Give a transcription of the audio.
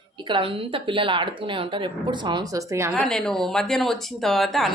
ఇక్కడ అంతా పిల్లలు ఆడుతూనే ఉంటారు, ఎప్పుడు సౌండ్స్ వస్తాయి. నేను మధ్యాహ్నం వచ్చిన తర్వాత.